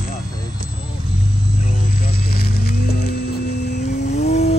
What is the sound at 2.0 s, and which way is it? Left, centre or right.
Music, left.